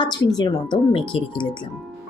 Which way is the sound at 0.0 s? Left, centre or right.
Centre.